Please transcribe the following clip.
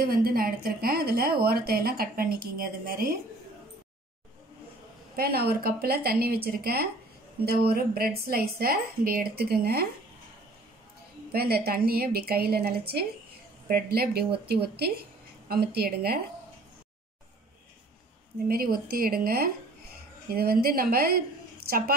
வந்து நான் எடுத்திருக்கேன். அதில் ஓரத்தை எல்லாம் கட் பண்ணிக்கிங்க. அது மாதிரி இப்போ நான் ஒரு கப்பில் தண்ணி வச்சுருக்கேன். இந்த ஒரு பிரெட் ஸ்லைஸை இப்படி எடுத்துக்கோங்க. இப்போ இந்த தண்ணியை இப்படி கையில் நனைச்சி ப்ரெட்டில் இப்படி ஒத்தி ஒத்தி அமுத்தி எடுங்க. இந்தமாரி ஒத்தி எடுங்க. இது வந்து நம்ம சப்பாத்தி.